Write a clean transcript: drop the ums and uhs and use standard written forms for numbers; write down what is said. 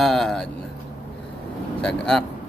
Sagak.